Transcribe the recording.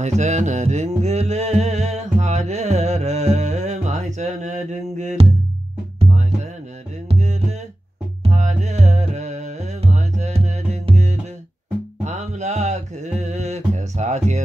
ማኅፀነ ድንግል ኀደረ ማኅፀነ ድንግል፣ ማኅፀነ ድንግል ኀደረ ማኅፀነ ድንግል አምላክ ከሣቴ።